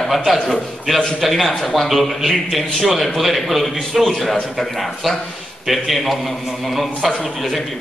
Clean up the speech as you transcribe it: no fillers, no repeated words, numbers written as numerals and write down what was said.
A vantaggio della cittadinanza, quando l'intenzione del potere è quello di distruggere la cittadinanza, perché non faccio tutti gli esempi.